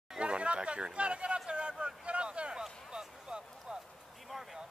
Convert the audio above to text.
We'll run it back here in a minute. Get up there, Edward. Get up there.